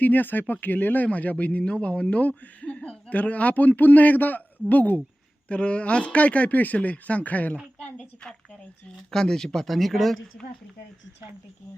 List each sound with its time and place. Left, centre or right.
0.0 s speech: left
7.9 s speech: centre